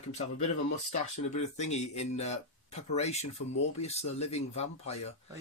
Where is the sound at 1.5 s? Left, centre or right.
Centre.